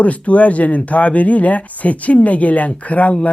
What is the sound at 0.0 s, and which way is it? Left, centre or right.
Speech, left.